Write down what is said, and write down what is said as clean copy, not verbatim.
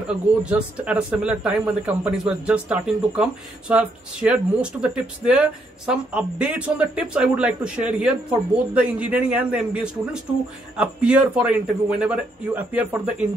Ago, just at a similar time when the companies were just starting to come. So I've shared most of the tips there. Some updates on the tips I would like to share here for both the engineering and the MBA students to appear for an interview. Whenever you appear for the